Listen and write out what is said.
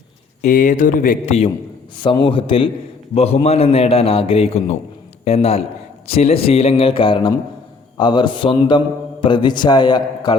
ഏതൊരു വ്യക്തിയും സമൂഹത്തിൽ ബഹുമാനം നേടാൻ ആഗ്രഹിക്കുന്നു. എന്നാൽ ചില ശീലങ്ങൾ കാരണം അവർ സ്വന്തം പ്രതിച്ഛായ.